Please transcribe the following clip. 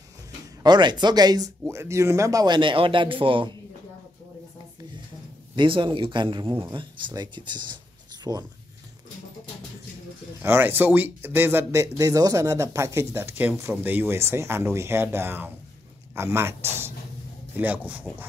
All right, so guys, you remember when I ordered for this one? You can remove, eh? It's like it's sworn. All right, so there's also another package that came from the USA, and we had a mat ile ya.